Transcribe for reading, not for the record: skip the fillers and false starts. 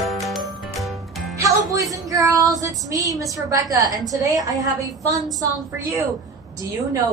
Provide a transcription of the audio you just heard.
Hello boys and girls, it's me, Miss Rebecca, and today I have a fun song for you. Do you know